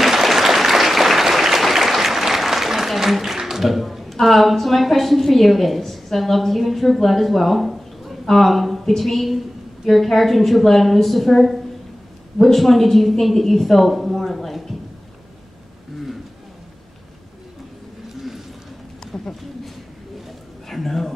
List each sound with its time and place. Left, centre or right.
0.0 s applause: centre
9.8 s a woman's voice: centre
19.1 s a sound: centre
20.6 s speech: centre